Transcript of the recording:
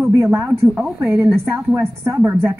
Will be allowed to open in the southwest suburbs after.